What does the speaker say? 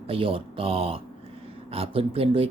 ประโยชน์ต่อ เพื่อนๆด้วย